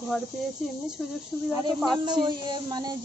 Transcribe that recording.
ঘর পেয়েছি, এমনি সুযোগ সুবিধা তো পাচ্ছি। মানে।